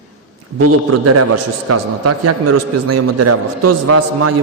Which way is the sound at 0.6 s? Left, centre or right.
Right.